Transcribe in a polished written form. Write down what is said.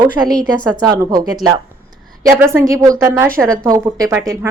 गौरवशाली इतिहासाचा अनुभव घेतला. याप्रसंगी बोलताना शरदभाऊ बुट्टे पाटील.